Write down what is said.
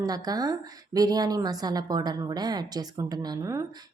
దాకా బిర్యానీ మసాలా పౌడర్ని కూడా యాడ్ చేసుకుంటున్నాను.